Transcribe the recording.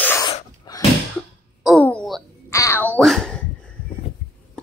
Oh, ow.